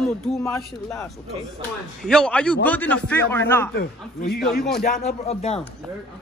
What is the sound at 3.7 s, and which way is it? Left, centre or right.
Speech, left.